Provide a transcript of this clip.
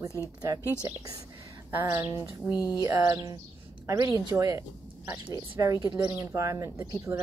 With Lead Therapeutics, and I really enjoy it actually. It's a very good learning environment. The people are